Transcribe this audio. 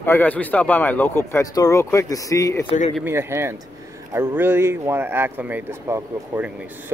Alright guys, we stopped by my local pet store real quick to see if they're gonna give me a hand. I really want to acclimate this Pacu accordingly.